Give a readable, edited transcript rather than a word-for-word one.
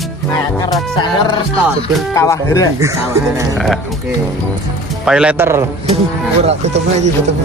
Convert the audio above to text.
Kayaknya Rockstar Kawahara. Kawahara. Oke. Pay later. Ora tutup lagi, tutup.